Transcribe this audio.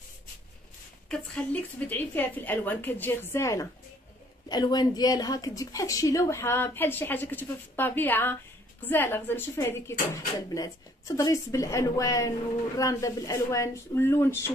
كتخليك تبدعي فيها في الألوان، كتجي غزاله الألوان ديالها، كتجيك بحال شي لوحة، بحال شي حاجة كتشوفها في الطبيعة، غزاله غزاله. شوفي هذه كي حتى البنات، تضريس بالألوان والرانده بالألوان واللون.